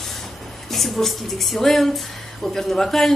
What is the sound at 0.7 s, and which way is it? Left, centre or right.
Speech, centre.